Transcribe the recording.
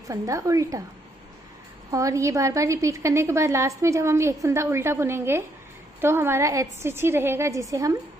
फंदा उल्टा। और ये बार बार रिपीट करने के बाद लास्ट में जब हम एक फंदा उल्टा बुनेंगे तो हमारा एज स्टिच ही रहेगा जिसे हम